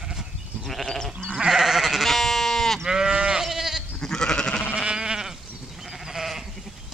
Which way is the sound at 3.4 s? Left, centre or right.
Centre.